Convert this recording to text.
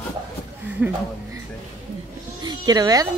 Quiero ver.